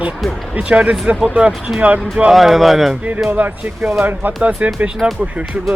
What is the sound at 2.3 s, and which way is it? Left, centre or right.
Speech, centre.